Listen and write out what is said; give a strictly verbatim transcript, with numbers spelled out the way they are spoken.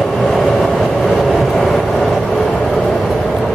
(no speech)